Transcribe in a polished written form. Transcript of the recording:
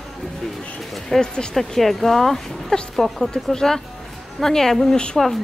To jest coś takiego. Też spoko, tylko że no nie, jakbym już szła w